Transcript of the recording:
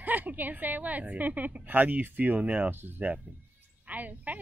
I can't say it was. How do you feel now since it's happened? I